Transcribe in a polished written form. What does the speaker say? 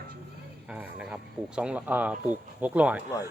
นะครับปลูกสองปลูก600